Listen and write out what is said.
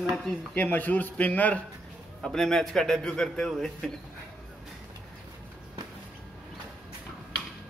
Match के मशहूर spinner अपने मैच का डेब्यू करते हुए।